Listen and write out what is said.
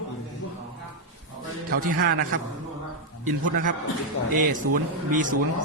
แถวที่ 5 นะครับ Input นะครับ A 0 B 0